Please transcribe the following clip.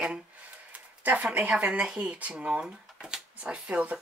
And definitely having the heating on as I feel the